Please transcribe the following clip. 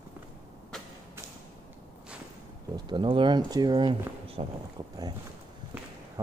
Just another empty room. Let's have a look up here.